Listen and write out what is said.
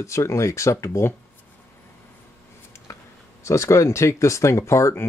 It's certainly acceptable. So let's go ahead and take this thing apart and